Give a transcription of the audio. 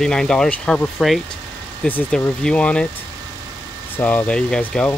$39 Harbor Freight. This is the review on it. So there you guys go.